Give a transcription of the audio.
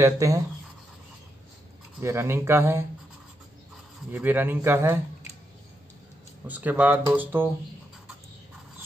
रहते हैं। ये रनिंग का है, ये भी रनिंग का है। उसके बाद दोस्तों।